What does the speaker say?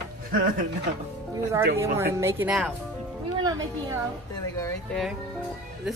No. You was already in one making out. We were not making out. There they go right there. This